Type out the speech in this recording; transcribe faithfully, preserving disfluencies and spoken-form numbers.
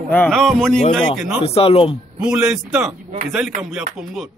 Na omoni ngai ke non. C'est ça l'homme. Pour l'instant, eza likambo ya Congo.